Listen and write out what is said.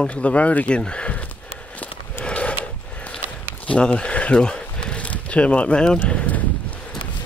Onto the road again. Another little termite mound.